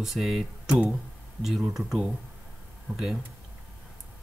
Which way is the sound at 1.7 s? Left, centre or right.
Centre.